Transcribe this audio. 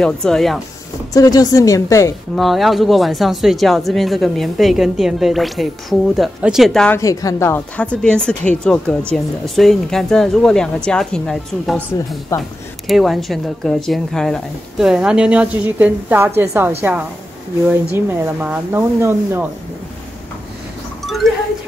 有这样。这个就是棉被，那么要如果晚上睡觉，这边这个棉被跟垫被都可以铺的，而且大家可以看到，它这边是可以做隔间的，所以你看，真的如果两个家庭来住都是很棒，可以完全的隔间开来。对，那妞妞继续跟大家介绍一下，以为已经没了吗？No No No。